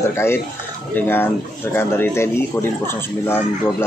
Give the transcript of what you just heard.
Terkait dengan rekan dari TNI Kodim 0912.